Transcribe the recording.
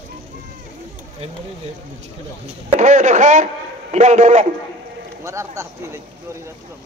Tho Dkhar, Biang Dolong.